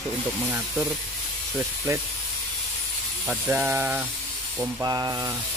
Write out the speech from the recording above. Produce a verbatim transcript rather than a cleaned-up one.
Untuk mengatur switch plate pada pompa.